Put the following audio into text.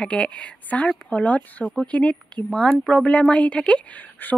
থাকে, যাৰ ফলত চকুখিনিত কিমান প্ৰব্লেম আহি থাকে।